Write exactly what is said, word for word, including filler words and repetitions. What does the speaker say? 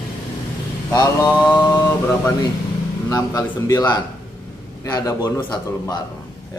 Kalau berapa nih? enam kali sembilan. Ini ada bonus satu lembar. Ya.